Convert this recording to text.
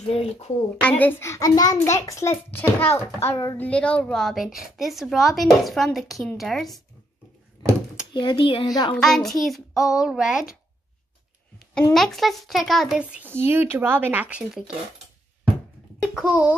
Very cool. And then next, let's check out our little Robin. This Robin is from the Kinders. Yeah, that was And he's all red. And next, let's check out this huge Robin action figure. Cool.